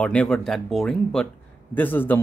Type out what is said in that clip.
Or never that boring, but this is the